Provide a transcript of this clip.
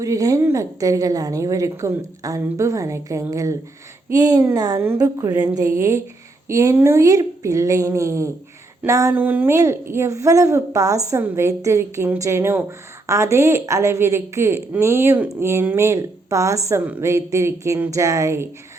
முருகன் பக்தர்கள் அனைவருக்கும் அன்பு வணக்கங்கள். என் அன்பு குழந்தையே, என்னுயிர் பிள்ளை நீ. நான் உன்மேல் எவ்வளவு பாசம் வைத்திருக்கின்றேனோ அதே அளவிற்கு நீயும் என்மேல் பாசம் வைத்திருக்கின்றாய்.